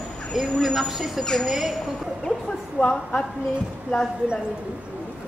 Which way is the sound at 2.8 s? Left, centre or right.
Left.